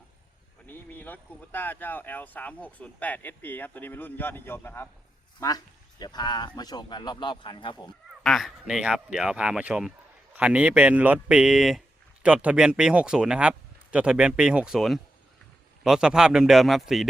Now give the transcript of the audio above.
วันนี้มีรถคูโบต้าเจ้า L3608 SP ครับ ตัวนี้เป็นรุ่นยอดนิยมนะครับ มา เดี๋ยวพามาชมกันรอบๆคันครับผม อ่ะ นี่ครับ เดี๋ยวพามาชม คันนี้เป็นรถปีจดทะเบียนปี 60 นะครับ จดทะเบียนปี 60 รถสภาพเดิมๆครับ สี